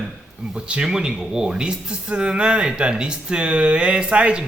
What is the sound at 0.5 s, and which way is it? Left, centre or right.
A man's voice, centre.